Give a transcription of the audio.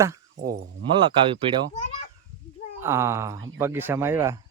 ઓહ, મલક આવી પડ્યો. આ બગીચામાં આવ્યા.